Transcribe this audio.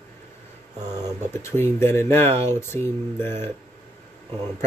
But between then and now, it seemed that on